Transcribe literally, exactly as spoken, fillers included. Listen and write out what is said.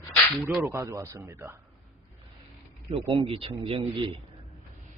무료로 가져왔습니다. 요 공기청정기.